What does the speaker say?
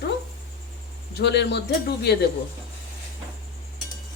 ঝোলের মধ্যে ডুবিয়ে দেব।